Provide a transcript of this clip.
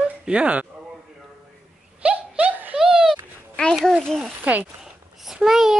Yeah. I hold it. Okay. Smile.